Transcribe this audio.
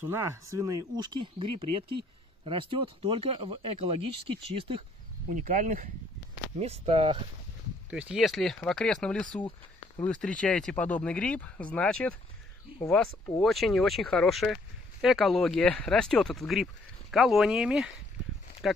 На свиные ушки гриб редкий, растет только в экологически чистых, уникальных местах. То есть, если в окрестном лесу вы встречаете подобный гриб, значит, у вас очень и очень хорошая экология. Растет этот гриб колониями. Как